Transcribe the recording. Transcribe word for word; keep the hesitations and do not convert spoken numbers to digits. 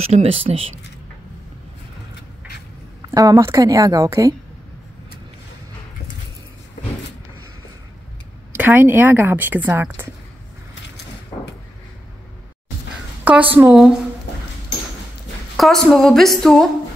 Schlimm ist nicht. Aber macht keinen Ärger, okay? Kein Ärger, habe ich gesagt. Cosmo. Cosmo, wo bist du?